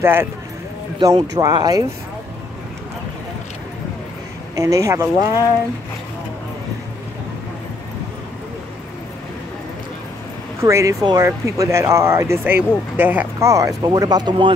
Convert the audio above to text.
That don't drive, and they have a line created for people that are disabled that have cars. But what about the ones